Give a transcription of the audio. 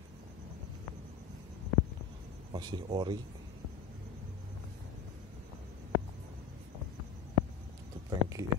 Masih ori. Tutup tangki ya.